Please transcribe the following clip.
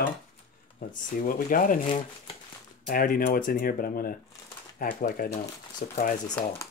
Let's see what we got in here. I already know what's in here, but I'm going to act like I don't. Surprise us all.